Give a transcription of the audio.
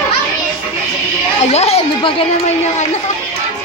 Ayan, ano ba naman yung ano?